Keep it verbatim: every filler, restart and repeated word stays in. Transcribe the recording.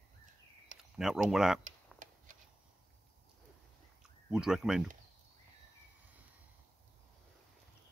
Not wrong with that. Would recommend.